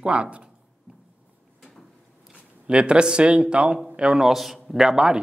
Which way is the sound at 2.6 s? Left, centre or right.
Right.